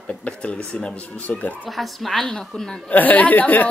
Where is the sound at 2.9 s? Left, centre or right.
Left.